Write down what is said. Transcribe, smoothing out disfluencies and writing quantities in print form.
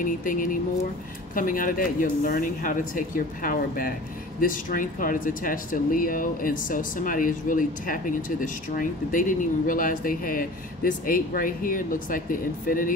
Anything anymore. Coming out of that, you're learning how to take your power back. This strength card is attached to Leo, and so somebody is really tapping into the strength that they didn't even realize they had. This 8 right here looks like the infinity.